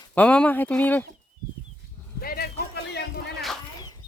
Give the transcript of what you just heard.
มามามาให้ตรงนี้เลย ได้ครบกันหรือยังตรงนั้นน่ะ